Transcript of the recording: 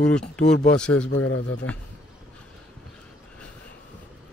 Tour buses वगैरह आ जाते हैं।